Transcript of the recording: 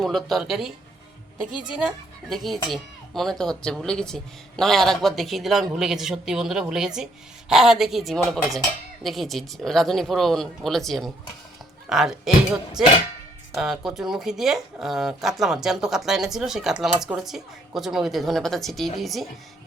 মূলোর তরকারি দেখিয়েছি না? দেখিয়েছি মনে তো হচ্ছে, ভুলে গেছি। না হয় আর একবার দেখিয়ে দিলাম, আমি ভুলে গেছি সত্যি বন্ধুরা, ভুলে গেছি। হ্যাঁ হ্যাঁ দেখিয়েছি, মনে পড়েছে, দেখিয়েছি, রাঁধুনি ফোড়ন বলেছি আমি। আর এই হচ্ছে কচুরমুখী দিয়ে কাতলা মাছ, জ্যান্ত কাতলা এনেছিল, সেই কাতলা মাছ করেছি। কচুরমুখিতে ধনে পাতা ছিটিয়ে দিয়েছি।